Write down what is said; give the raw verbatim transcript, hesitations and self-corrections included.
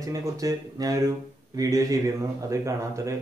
കുറിച്ച് ഞാനൊരു വീഡിയോ ചെയ്തിരുന്നു. അത് കാണാത്തത്.